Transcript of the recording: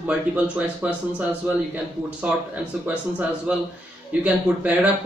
Multiple choice questions as well. You can put short answer questions as well. You can put paragraph.